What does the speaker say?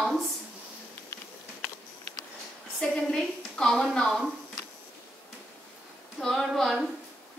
Secondly, common noun. Third one,